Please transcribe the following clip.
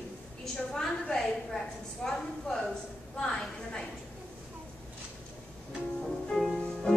You shall find the babe wrapped in swaddling clothes, lying in a manger.